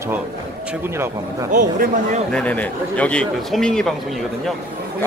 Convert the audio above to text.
저 최군이라고 합니다. 오랜만이에요. 네네네. 여기 그 소밍이 방송이거든요.